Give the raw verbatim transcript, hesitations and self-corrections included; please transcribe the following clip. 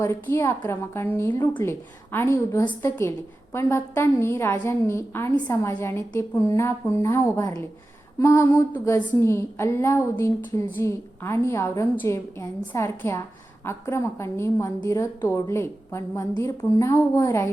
परकीय आक्रमकांनी लुटले आणि उद्ध्वस्त केले, पण भक्तांनी, राजांनी आणि समाजाने ते पुन्हा पुन्हा उभारले. महमूद गझनी, अल्लाउद्दीन खिलजी आणि औरंगजेब यांसारख्या आक्रमकांनी मंदिरं तोडले, पण मंदिर पुन्हा उभं राहिले.